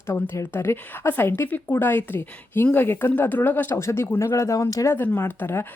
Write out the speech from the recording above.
ಅಂತ ಹೇಳ್ತಾರೆ ರೀ. ಅದು ಸೈಂಟಿಫಿಕ್ ಕೂಡ ಐತ್ರಿ. ಹಿಂಗಾಗಿ ಯಾಕಂದ್ರೆ ಅದ್ರೊಳಗೆ ಅಷ್ಟು ಔಷಧಿ ಗುಣಗಳದಾವ ಅಂಥೇಳಿ ಅದನ್ನು ಮಾಡ್ತಾರೆ.